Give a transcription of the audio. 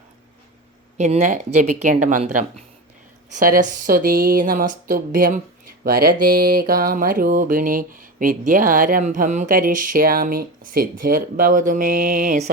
ഇന്ന് ജപിക്കേണ്ട മന്ത്രം: സരസ്വതീ നമസ്തുഭ്യം വരദേ കാമരൂപിണി വിദ്യാരംഭം കരിഷ്യാമി സിദ്ധിർഭവതു മേ.